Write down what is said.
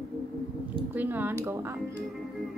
Green one go up.